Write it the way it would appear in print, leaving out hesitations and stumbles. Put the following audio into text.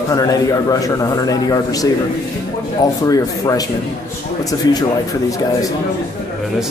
180-yard rusher, and a 180-yard receiver. All three are freshmen. What's the future like for these guys? Man, this